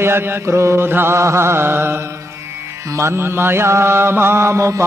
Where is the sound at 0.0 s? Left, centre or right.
Right.